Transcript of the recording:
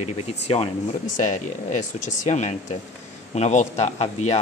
Ripetizione, numero di serie, e successivamente, una volta avviato.